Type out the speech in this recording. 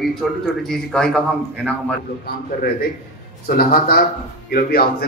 छोटी छोटी चीज कहीं का हम है ना हमारे लोग काम कर रहे थे। सो लगातार ये लोग भी ऑक्सीजन।